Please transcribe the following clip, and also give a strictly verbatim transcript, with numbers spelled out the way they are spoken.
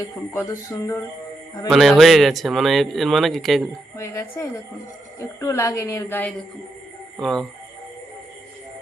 দেখুন কত সুন্দর ভাবে মানে হয়ে গেছে, মানে এর মানে কি কেক হয়ে গেছে। এই দেখুন, একটু লাগেনি এর গায়ে, দেখুন। ও।